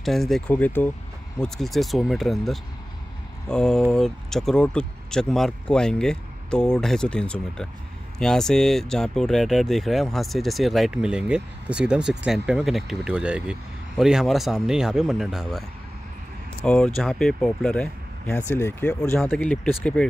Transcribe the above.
Distance देखोगे तो मुश्किल से 100 मीटर अंदर, और चकरोड टू चकमार्ग को आएंगे तो 250-300 मीटर। यहाँ से जहाँ पे वो रेड रेड देख रहा है वहाँ से जैसे राइट मिलेंगे तो सीधा हम 6 लाइन पे हमें कनेक्टिविटी हो जाएगी। और ये हमारा सामने यहाँ पे मन्ना ढाबा है, और जहाँ पे पॉपुलर है यहाँ से लेके और जहाँ तक कि लिप्टिस के पेड़।